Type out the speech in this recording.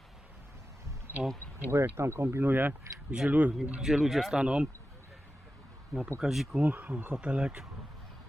O, wujek tam kombinuje, gdzie ludzie staną. Na pokaziku, o, hotelek.